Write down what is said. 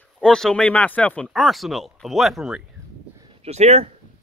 Also made myself an arsenal of weaponry. Just here.